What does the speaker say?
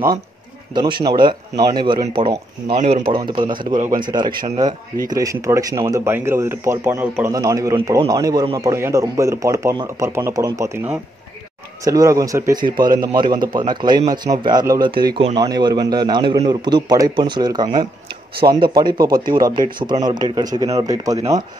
தனுஷனோட நானே வருவேன் படம். நானே வருவேன் படம் வந்து பார்த்தீங்கன்னா செல்வராகவன் டைரக்ஷனில் we creation ப்ரொடக்ஷனை வந்து பயங்கர எதிர்பார்ப்பான ஒரு படம் தான் நானே வருவன் படம். நானே வருவன் படம் ஏன்டா ரொம்ப எதிர்பார்ப்பான படம்னு பார்த்தீங்கன்னா, செல்வராகவன் சார் பேசியிருப்பார், இந்த மாதிரி வந்து பார்த்தீங்கன்னா கிளைமேக்ஸ்னால் வேறு லெவலில் தெரிவிக்கும் நானே வருவேன்ல, நானே வருவேன் ஒரு புது படைப்புன்னு சொல்லியிருக்காங்க. ஸோ அந்த படைப்பை பற்றி ஒரு அப்டேட், சூப்பரான ஒரு அப்டேட் கிடச்சிருக்கு. என்ன அப்டேட் பார்த்தீங்கன்னா,